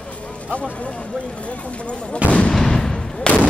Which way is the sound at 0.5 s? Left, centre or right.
Left.